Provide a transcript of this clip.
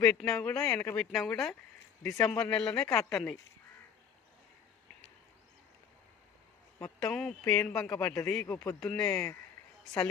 పెట్టినా కూడా వెనక పెట్టినా కూడా డిసెంబర్ నెలలోనే కాస్తున్నాయి. మొత్తం పేను బంక పడ్డది. ఇగో పొద్దున్నే చలి.